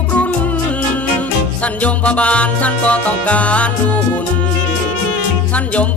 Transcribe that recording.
รุ่น ท่านยมพบาลท่านก็ต้องการดูหุ่น ท่านยม